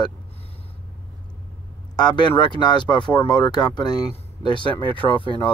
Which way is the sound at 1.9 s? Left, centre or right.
Centre.